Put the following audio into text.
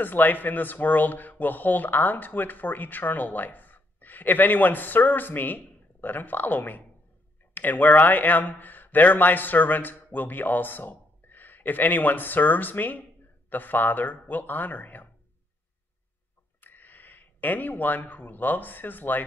His life in this world will hold on to it for eternal life. If anyone serves me, let him follow me. And where I am, there my servant will be also. If anyone serves me, the Father will honor him. Anyone who loves his life